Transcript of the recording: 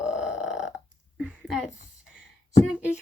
Evet. Şimdi ilk